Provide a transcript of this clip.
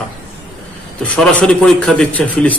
তো সরাসরি পরীক্ষা দিচ্ছে।